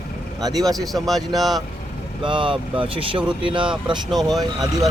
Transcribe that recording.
આદિવાસી સમાજના શિષ્યવૃત્તિના પ્રશ્નો હોય, આદિવાસી.